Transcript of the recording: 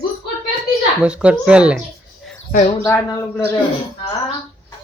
બુસ્કોટ પહેરતી જા. બુસ્કોટ પહેર લે. હું દાળના લુગડા રહેવા. હા.